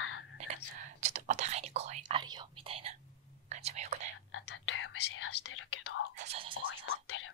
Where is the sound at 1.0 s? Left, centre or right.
Right.